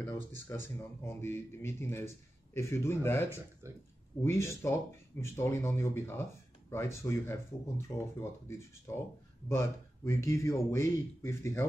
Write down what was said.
I was discussing on the meeting is, if you're doing that, we stop installing on your behalf, right? So you have full control of your Autodish install, but we give you a way with the help